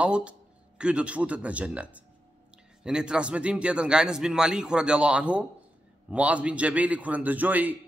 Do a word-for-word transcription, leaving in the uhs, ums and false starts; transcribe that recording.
Allahut, ky do të futet në xhennet. Në një transmetim tjetër nga Enes bin Malik radiallahu anhu, Muadh bin Xhebeli kur ndëgjoi.